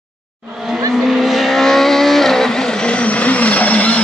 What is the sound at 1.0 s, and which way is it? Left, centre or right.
Vehicle, centre.